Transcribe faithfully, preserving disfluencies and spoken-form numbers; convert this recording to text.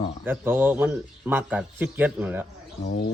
แต่โตมันมักกับสิบเจ็ดนั่นแหละ โอ้